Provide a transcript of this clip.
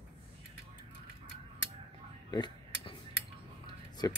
Se